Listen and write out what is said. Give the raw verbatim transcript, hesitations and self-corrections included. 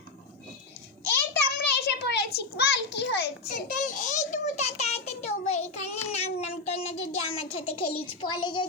এই তো আমরা এসে পড়েছি, বল কি হয়েছে? তোদের এই দুটাতে দেবো এখানে নাক নাম তোর না যদি আমার সাথে খেলিস, পরে যদি।